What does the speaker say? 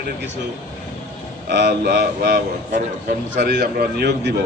কিছু কর্মচারী আমরা নিয়োগ দিব।